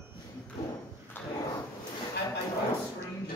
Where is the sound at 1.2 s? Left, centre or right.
Left.